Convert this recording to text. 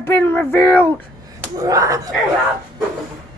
Been revealed.